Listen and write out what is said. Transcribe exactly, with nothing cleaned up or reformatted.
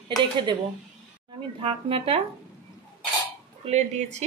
রেখে দেব। আমি ঢাকনাটা খুলে দিয়েছি।